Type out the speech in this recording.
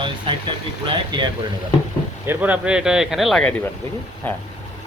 সাইডটা আপনি ঘুরায় ক্লিয়ার করে নেবেন। এরপর আপনি এটা এখানে লাগাই দিবেন, দেখি, হ্যাঁ।